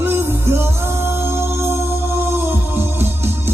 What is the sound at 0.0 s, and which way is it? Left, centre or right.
Music, right.